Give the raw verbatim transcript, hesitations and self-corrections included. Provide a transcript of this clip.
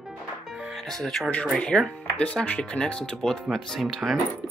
This is a charger right here. This actually connects into both of them at the same time.